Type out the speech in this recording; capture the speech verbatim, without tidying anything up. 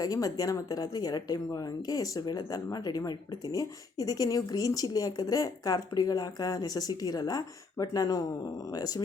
ಹಾಗಾಗಿ ಮಧ್ಯಾಹ್ನ ಮತ್ತು ರಾತ್ರಿ ಎರಡು ಟೈಮ್ಗೂ ಹಂಗೆ ಹೆಸರುಬೇಳೆ ದಾಲ್ ಮಾಡಿ ರೆಡಿ ಮಾಡಿಟ್ಬಿಡ್ತೀನಿ. ಇದಕ್ಕೆ ನೀವು ಗ್ರೀನ್ ಚಿಲ್ಲಿ ಹಾಕಿದ್ರೆ ಖಾರದ ಪುಡಿಗಳು ಹಾಕೋ ನೆಸೆಸಿಟಿ ಇರೋಲ್ಲ. ಬಟ್ ನಾನು ಹಸಿಮೆಣ್ಸಿನ್ಕಾಯಿ.